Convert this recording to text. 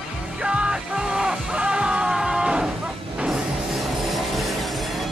God!